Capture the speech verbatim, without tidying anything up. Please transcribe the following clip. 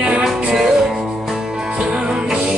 I touched turned to